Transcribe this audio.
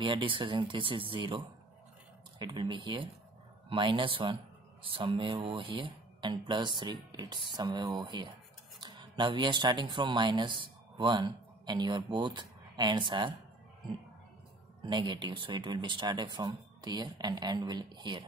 We are discussing this is 0, it will be here, minus 1 somewhere over here, and plus 3 it's somewhere over here. Now we are starting from minus 1 and your both ends are negative, so it will be started from here and end will here.